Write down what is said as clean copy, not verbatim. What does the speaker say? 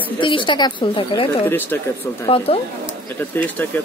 30টা capsule থাকে, তাই তো? 30টা ক্যাপসুল থাকে। কত? এটা 30টা।